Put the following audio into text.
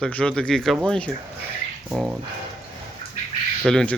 Так що такий кабанчик. От. Кальончик.